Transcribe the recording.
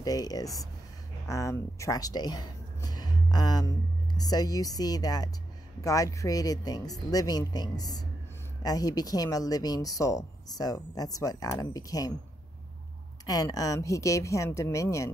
Today is trash day. So you see that God created things, living things. He became a living soul. So that's what Adam became. And he gave him dominion.